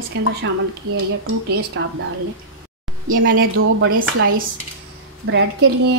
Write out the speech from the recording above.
इसके अंदर शामिल किया है, या टू टेस्ट आप डाल लें। ये मैंने 2 बड़े स्लाइस ब्रेड के लिए।